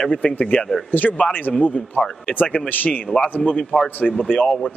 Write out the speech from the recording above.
Everything together. Because your body's a moving part. It's like a machine, lots of moving parts, but they all work.